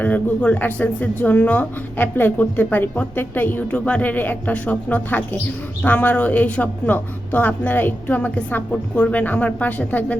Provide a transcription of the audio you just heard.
Google অ্যাডসেন্সের জন্য apply করতে পারি। প্রত্যেকটা ইউটিউবারের একটা স্বপ্ন থাকে, তো আমারও এই স্বপ্ন। তো আপনারা একটু আমাকে সাপোর্ট করবেন, আমার পাশে থাকবেন।